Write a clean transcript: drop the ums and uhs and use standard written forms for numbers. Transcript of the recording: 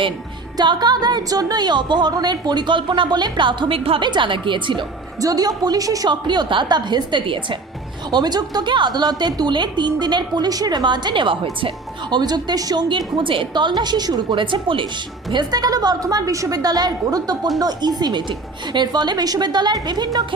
টাকা আদায়ের জন্য এই অপহরণের পরিকল্পনা বলে প্রাথমিকভাবে জানা গিয়েছিল, যদিও পুলিশের সক্রিয়তা তা ভেস্তে দিয়েছে। অভিযুক্তকে আদালতে তুলে 3 দিনের পুলিশের রিমান্ডে নেওয়া হয়েছে। অভিযুক্তের সঙ্গীর খোঁজে তল্লাশি শুরু করেছে পুলিশ। ভেস্তে গেল বর্ধমান বিশ্ববিদ্যালয়ের গুরুত্বপূর্ণ ইসি মিটিং। এর ফলে বিশ্ববিদ্যালয়ের বিভিন্ন